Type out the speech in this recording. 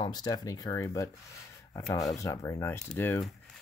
Him Stephanie Curry, but I found out that was not very nice to do.